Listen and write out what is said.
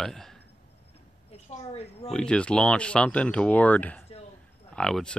We just launched something toward, I would say,